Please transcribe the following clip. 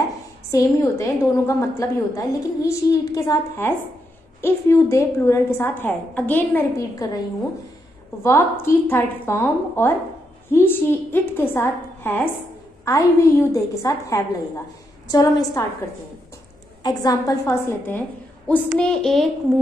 Same ही होते हैं, दोनों का मतलब ही होता है, लेकिन ही, she, it के साथ has, if, you, they plural के साथ have. Again मैं रिपीट कर रही हूँ, वर्ब की थर्ड फॉर्म और ही, she, it के साथ has, I, we, you, they के साथ हैव लगेगा। चलो मैं स्टार्ट करती हूँ। एग्जाम्पल फर्स्ट लेते हैं। उसने एक